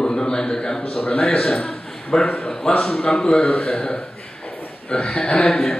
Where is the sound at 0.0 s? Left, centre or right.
Centre.